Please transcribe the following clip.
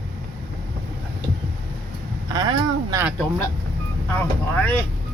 อ้าวหน้าจมแล้ว เอาถอย